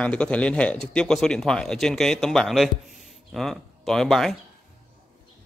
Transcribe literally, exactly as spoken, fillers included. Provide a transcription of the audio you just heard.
Thì có thể liên hệ trực tiếp qua số điện thoại ở trên cái tấm bảng đây. Đó, tỏi bãi.